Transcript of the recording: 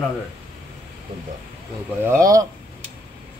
좀 더. 그거야.